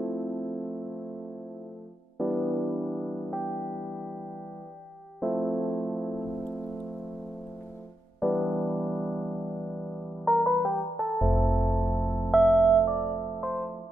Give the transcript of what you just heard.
(no speech)